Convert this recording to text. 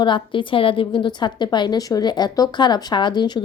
রাত্রি ছাইড়া দিব, কিন্তু ছাড়তে পারি না, শরীরে এত খারাপ, সারাদিন শুধু।